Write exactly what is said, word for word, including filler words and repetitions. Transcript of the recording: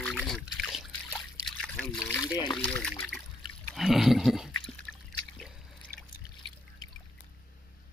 Monday அஞ்சு kilo இருக்கும்.